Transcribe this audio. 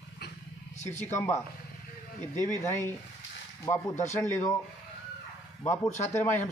सिरसी कंबा ये देवी धाई बापू दर्शन लीधो। बापू साथे माई हम।